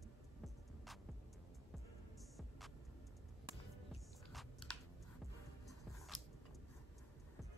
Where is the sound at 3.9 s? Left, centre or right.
Centre.